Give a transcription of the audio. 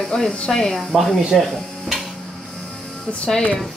Oh ja, dat zei je, ja. Mag ik niet zeggen. Dat zei je.